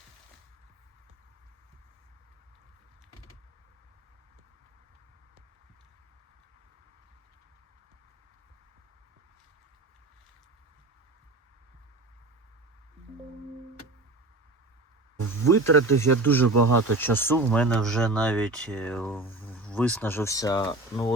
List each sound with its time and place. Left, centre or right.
15.5 s speech: right
16.2 s speech: centre
16.5 s speech: right
17.0 s speech: centre